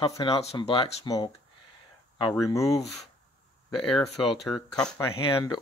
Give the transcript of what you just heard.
Puffing out some black smoke. I'll remove the air filter, cup my hand